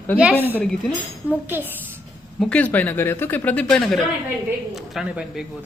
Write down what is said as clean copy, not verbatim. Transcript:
પ્રદીપભાઈના ઘરે ગઈ હતી ને? મુકેશ. મુકેશભાઈના ઘરે હતો કે પ્રદીપભાઈના ઘરે? ત્રણેયભાઈ ભેગું હતું.